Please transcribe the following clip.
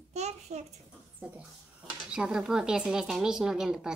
Perfect. Super. Și apropo, piesele astea mici nu vin după.